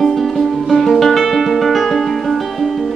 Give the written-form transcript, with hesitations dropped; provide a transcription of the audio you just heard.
(no speech)